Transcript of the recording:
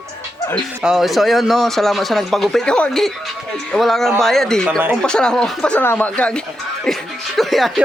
Oh, so ayun, no, salamat sa nagpagupit ka, wagi. Wala kang bayad, eh. Pasalamat, pasalamat ka. Kuya.